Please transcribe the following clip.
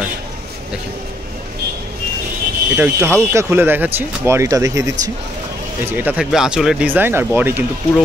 দেখেন, এটা একটু হালকা খুলে দেখাচ্ছি, বডিটা দেখিয়ে দিচ্ছি। এই যে এটা থাকবে আঁচলের ডিজাইন, আর বডি কিন্তু পুরো।